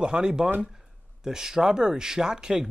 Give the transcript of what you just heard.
The honey bun, the strawberry shortcake.